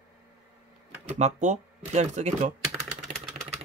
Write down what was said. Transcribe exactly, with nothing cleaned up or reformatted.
맞고 필살기 쓰겠죠.